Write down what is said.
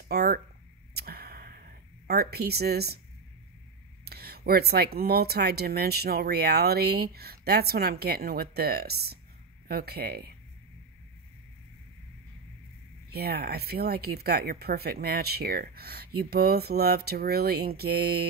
art pieces where it's like multi-dimensional reality. That's what I'm getting with this. Okay. Yeah, I feel like you've got your perfect match here. You both love to really engage.